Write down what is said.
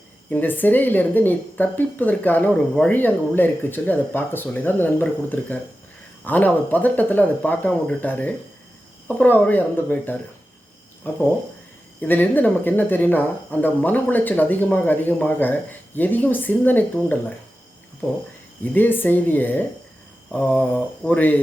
இந்த சிறையிலிருந்து நீ தப்பிப்பதற்கான ஒரு வழி அங்கே உள்ளே இருக்குன்னு சொல்லி அதை பார்க்க சொல்லி தான் அந்த நண்பர் கொடுத்துருக்காரு. ஆனால் அவர் பதட்டத்தில் அதை பார்க்காம விட்டுட்டார். அப்புறம் அவரும் இறந்து போயிட்டார். அப்போது இதிலிருந்து நமக்கு என்ன தெரியும்னா, அந்த மன உளைச்சல் அதிகமாக அதிகமாக எதையும் சிந்தனை தூண்டலை. அப்போது இதே செய்தியை ஒரு